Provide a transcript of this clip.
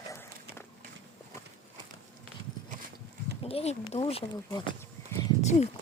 Я її дуже виводить. Це мій.